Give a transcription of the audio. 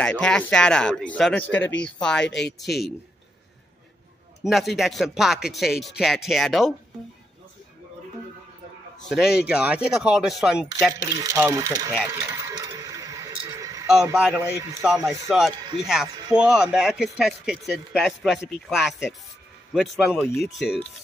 I passed that up, so it's going to be 518. Nothing that some pocket change can't handle. So there you go. I think I call this one Deputy's Home Companion. Oh, by the way, if you saw my sort, we have 4 America's Test Kitchen Best Recipe Classics. Which one will you choose?